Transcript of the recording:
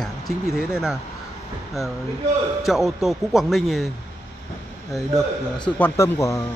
Chính vì thế nên là chợ ô tô cũ Quảng Ninh thì được sự quan tâm của.